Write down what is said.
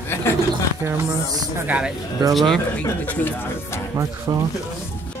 Cameras. I got it. Bella. Microphone.